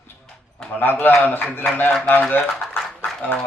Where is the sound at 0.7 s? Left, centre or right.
Left.